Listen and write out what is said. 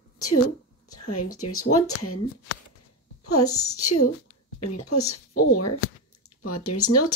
2 times there's 1 10 plus 2, I mean plus 4, but there's no